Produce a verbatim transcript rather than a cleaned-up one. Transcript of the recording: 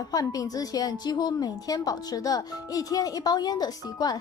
患病之前，几乎每天保持的一天一包烟的习惯。